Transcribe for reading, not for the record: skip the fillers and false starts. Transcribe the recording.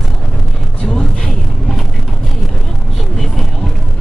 좋은 타이어, 금호타이어로 힘내세요.